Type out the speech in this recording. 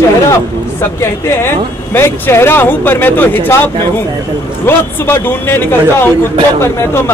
चेहरा हूँ। सब कहते हैं मैं एक चेहरा हूँ, पर मैं तो हिजाब में हूँ। रोज सुबह ढूंढने निकलता हूँ खुद को, पर मैं तो।